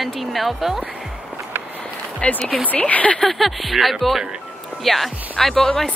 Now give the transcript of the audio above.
Andy Melville, as you can see. I bought my.